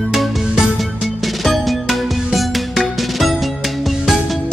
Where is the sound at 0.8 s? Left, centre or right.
Centre.